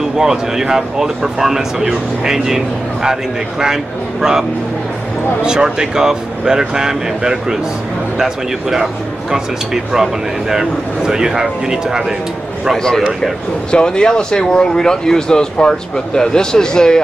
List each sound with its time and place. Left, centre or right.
0.2 s speech: centre
10.5 s speech: centre
12.7 s a man's voice: centre